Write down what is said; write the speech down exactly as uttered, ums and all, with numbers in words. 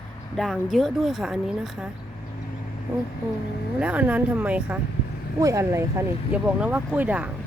ด่างเยอะด้วยค่ะ อันนี้นะคะ โอ้โหแล้วอันนั้นทำไมคะกล้วยอะไรคะนี่อย่าบอกนะว่ากล้วยด่าง